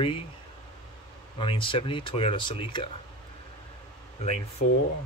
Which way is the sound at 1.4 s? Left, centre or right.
Left.